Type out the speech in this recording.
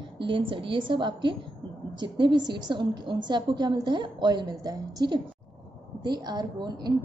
linseed, ये सब आपके जितने भी सीड्स हैं उनसे आपको क्या मिलता है, ऑयल मिलता है, ठीक है। They are grown in